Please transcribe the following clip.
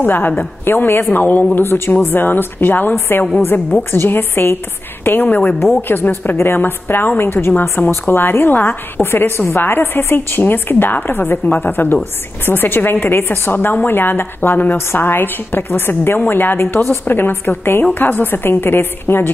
Salgada. Eu mesma, ao longo dos últimos anos, já lancei alguns e-books de receitas. Tenho o meu e-book, os meus programas para aumento de massa muscular e lá ofereço várias receitinhas que dá para fazer com batata doce. Se você tiver interesse, é só dar uma olhada lá no meu site para que você dê uma olhada em todos os programas que eu tenho, caso você tenha interesse em